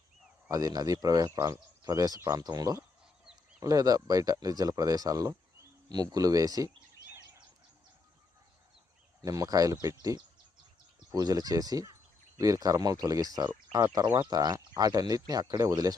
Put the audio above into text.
అది నదీ ప్రదేశ ప్రాంతంలో లేదా బయట నిర్జల ప్రదేశాల్లో ముగ్గులు వేసి, నిమ్మకాయలు పెట్టి పూజలు చేసి వీరి కర్మలు తొలగిస్తారు. ఆ తర్వాత వాటన్నిటిని అక్కడే వదిలేసి.